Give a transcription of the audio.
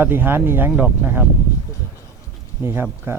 าฏิหาริย์นี่ยังดอกนะครับ นี่ครับก็